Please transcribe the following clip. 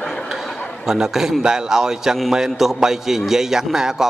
ប៉ុន្តែគេមិនដែលឲ្យចឹងមែនទោះបីជានិយាយយ៉ាងណាក៏។